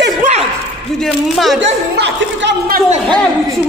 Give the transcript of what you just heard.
Mad. You dey mad. You dey mad. Typical mad. To hell with you.